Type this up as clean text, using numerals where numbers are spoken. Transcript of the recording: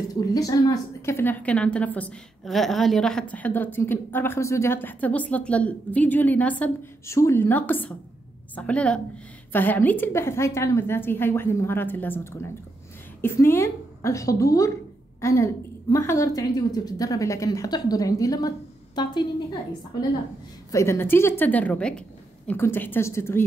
تقولي ليش أنا ما كيف إنه حكينا عن تنفس، غالية راحت حضرت يمكن 4 5 فيديوهات لحتى وصلت للفيديو اللي ناسب شو اللي ناقصها، صح ولا لا؟ فهي عملية البحث، هاي التعلم الذاتي، هاي واحدة من المهارات اللي لازم تكون عندكم. اثنين، الحضور. أنا ما حضرت عندي وأنت بتتدربي، لكن حتحضري عندي لما تعطيني النهائي، صح ولا لا؟ فإذا نتيجة تدربك إن كنت احتجت تغيب.